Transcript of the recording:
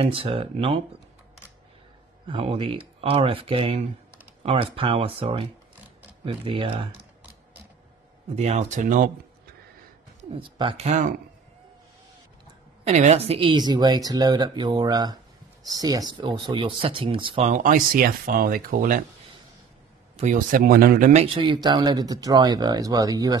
Center knob, or the RF gain, RF power, sorry, with the outer knob. Let's back out. Anyway, that's the easy way to load up your CS, also your settings file, ICF file they call it, for your 7100. And make sure you've downloaded the driver as well, the